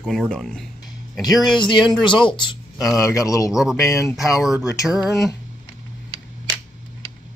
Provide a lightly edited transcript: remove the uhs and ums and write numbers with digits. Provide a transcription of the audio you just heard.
When we're done. And here is the end result. We got a little rubber band powered return.